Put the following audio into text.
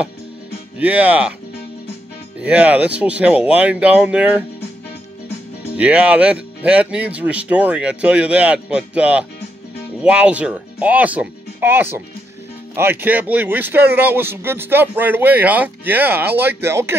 Yeah. Yeah, that's supposed to have a line down there. Yeah, that needs restoring, I tell you that. But, wowzer. Awesome. Awesome. I can't believe we started out with some good stuff right away, huh? Yeah, I like that. Okay.